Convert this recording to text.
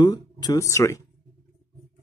2 to 3.